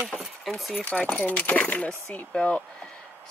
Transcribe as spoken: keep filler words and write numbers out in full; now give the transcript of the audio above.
And see if I can get him a seatbelt.